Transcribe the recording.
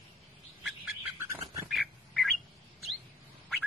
(no speech)